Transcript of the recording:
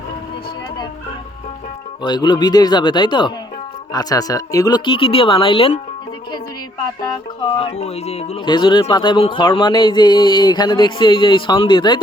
বিদেশিরা দেখে। ও, এগুলো বিদেশ যাবে তাই তো? হ্যাঁ। আচ্ছা আচ্ছা, এগুলো কি কি দিয়ে বানাইলেন? এই যে খেজুরের পাতা, খড়। খেজুরের পাতা এবং খড়, মানে এই যে এখানে দেখছি এই যে এই ছন দিয়ে, তাই তো?